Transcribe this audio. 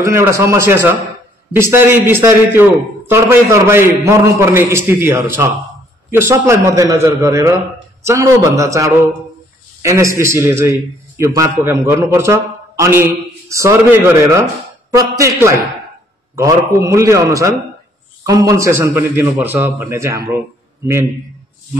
जुन एउटा समस्या छ, बिस्तारै बिस्तारै त्यो तडपाई तडपाई मर्नुपर्ने स्थितिहरू छ। यो सबलाई मध्यनजर गरेर चाँडोभन्दा चाँडो एनएचपीसीले चाहिँ यो बाँधको काम गर्नुपर्छ अनि सर्वे गरेर प्रत्येकलाई घरको मूल्य अनुसार कम्पन्सेसन पनि दिनुपर्छ भन्ने चाहिँ हाम्रो मेन।